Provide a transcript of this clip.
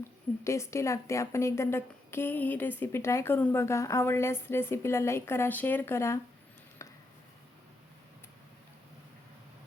Tasty लागते. आपण एकदा नक्की ही रेसिपी ट्राय करून बघा. आवडल्यास रेसिपीला लाईक करा, शेअर करा.